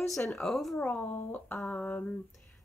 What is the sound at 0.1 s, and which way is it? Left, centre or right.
Speech, centre.